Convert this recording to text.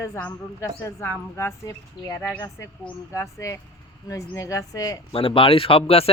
জামরুল গাছে, জাম গাছে, পেয়ারা গাছে, কুল গাছে, নজনে গাছে, মানে বাড়ির সব গাছে।